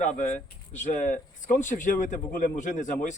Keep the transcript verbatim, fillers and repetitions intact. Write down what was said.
Sprawę, że skąd się wzięły te w ogóle Murzyny zamojskie?